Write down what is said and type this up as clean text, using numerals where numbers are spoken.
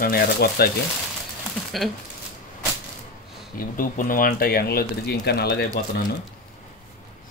ఎర్రకొత్తకి. YouTube పుణ్యమా అంటే ఎండలో తిరిగి ఇంకా నల్లగైపోతున్నాను.